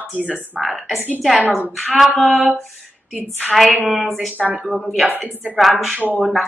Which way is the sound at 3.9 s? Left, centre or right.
Centre.